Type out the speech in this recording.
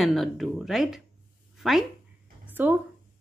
Cannot do, right? Fine. So.